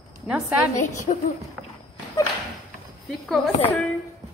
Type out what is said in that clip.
Não sabe? Ficou assim.